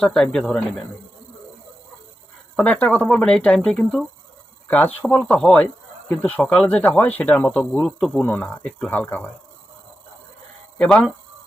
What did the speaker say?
টাইমটা ধরে নেবেন। তবে একটা কথা বলবেন, এই টাইমটাই কিন্তু কাজ সফলতা হয়, কিন্তু সকালে যেটা হয় সেটার মতো গুরুত্বপূর্ণ না, একটু হালকা হয়। এবং